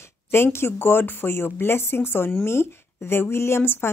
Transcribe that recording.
Thank you God for your blessings on me, the Williams family.